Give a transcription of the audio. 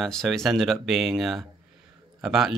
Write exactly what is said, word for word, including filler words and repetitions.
Uh, so it's ended up being uh, about